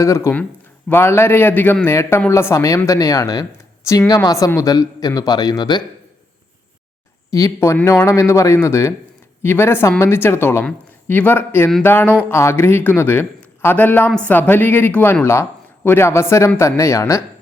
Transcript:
ജാതകർക്കും വളരെയധികം നേട്ടമുള്ള സമയം തന്നെയാണ് ചിങ്ങമാസം മുതൽ എന്ന് പറയുന്നത്. ഈ പൊന്നോണം എന്ന് പറയുന്നത് ഇവരെ സംബന്ധിച്ചിടത്തോളം ഇവർ എന്താണോ ആഗ്രഹിക്കുന്നത് അതെല്ലാം സഫലീകരിക്കുവാനുള്ള ഒരവസരം തന്നെയാണ്.